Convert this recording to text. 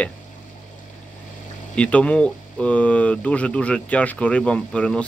І тому дуже-дуже тяжко рибам переносити.